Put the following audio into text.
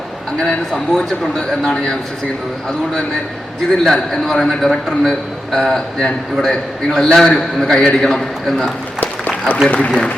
അങ്ങനെ തന്നെ സംഭവിച്ചിട്ടുണ്ട് എന്നാണ് ഞാൻ വിശ്വസിക്കുന്നത്. അതുകൊണ്ട് തന്നെ ജിതിൻ ലാൽ എന്ന് പറയുന്ന ഡയറക്ടറിന് ഞാൻ ഇവിടെ നിങ്ങളെല്ലാവരും ഒന്ന് കൈയടിക്കണം എന്ന് അഭ്യർത്ഥിക്കുകയാണ്.